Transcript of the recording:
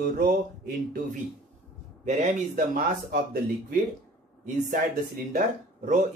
Rho into V, where m is the mass of the liquid inside the cylinder, rho.